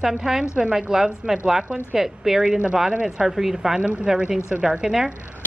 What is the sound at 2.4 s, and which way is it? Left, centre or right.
A woman's voice, right.